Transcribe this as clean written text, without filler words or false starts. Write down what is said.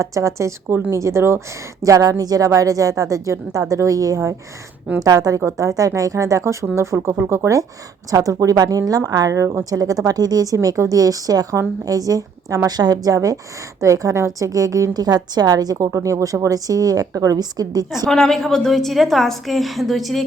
বাচ্চা কাচ্চা স্কুল, নিজেদেরও যারা নিজেরা বাইরে যায় তাদের জন্য তাদেরও ইয়ে হয়, তাড়াতাড়ি করতে হয়, তাই না? এখানে দেখো সুন্দর ফুলকো ফুলকো করে ছাতুর পুরি বানিয়ে নিলাম। আর ছেলেকে তো পাঠিয়ে দিয়েছি, মেয়েকেও দিয়ে এসছে। এখন এই যে আমার সাহেব যাবে, তো এখানে হচ্ছে গিয়ে গ্রিন টি খাচ্ছে। আর এই যে কৌটো নিয়ে বসে পড়েছি, একটা করে বিস্কিট দিচ্ছি। এখন আমি খাবো দই চিড়ে। তো আজকে দই চিড়ে।